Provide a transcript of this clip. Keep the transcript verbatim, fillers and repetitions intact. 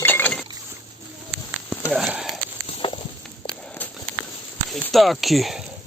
I taki.